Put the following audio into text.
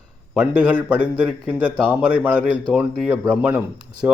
வண்டுகள் படிந்திருக்கின்ற தாமரை மலரில் தோன்றிய பிரம்மனும்.